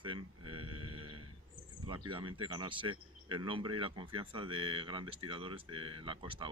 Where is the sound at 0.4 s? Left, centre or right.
Right.